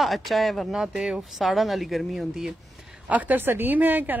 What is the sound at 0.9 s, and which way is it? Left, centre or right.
Speech, centre.